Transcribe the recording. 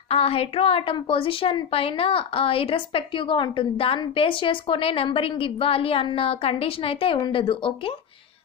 ఆ Hetero atom position పైన ఇర్రెస్పెక్టివ్గా ఉంటుంది. దాన్ని బేస్ చేసుకునే నెంబరింగ్ ఇవ్వాలి అన్న కండిషన్ అయితే ఉండదు. ఓకే.